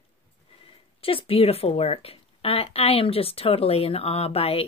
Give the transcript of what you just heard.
Just beautiful work. I am just totally in awe by